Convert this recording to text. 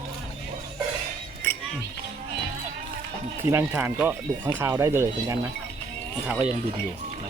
ที่นั่งทานก็ดูค้างคาวได้เลยเหมือนกันนะ ค้างคาวก็ยังบินอยู่นะ